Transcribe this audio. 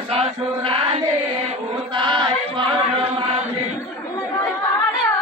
ससुराले उतै पढ्यो।